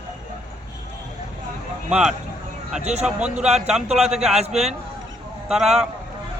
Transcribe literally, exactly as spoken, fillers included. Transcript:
মাঠ। আর যেসব বন্ধুরা জামতলা থেকে আসবেন, তারা।